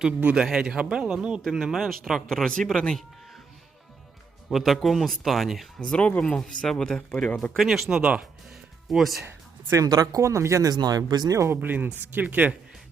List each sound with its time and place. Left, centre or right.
0.3 s speech: centre
1.5 s speech: centre
2.3 s speech: centre
4.4 s speech: centre
5.8 s speech: centre
6.3 s speech: centre
7.5 s speech: centre
9.7 s speech: right
10.6 s speech: right
11.4 s speech: right